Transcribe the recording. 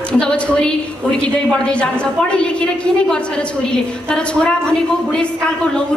जब छोरी हुर्किँदै बढ्दै जान्छ, पढे लेखेर के नै गर्छ र छोरीले, तर छोरा भनेको बुढेसकालको लौरो।